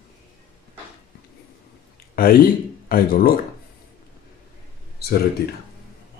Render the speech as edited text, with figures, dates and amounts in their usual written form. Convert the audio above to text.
Ahí hay dolor. Se retira.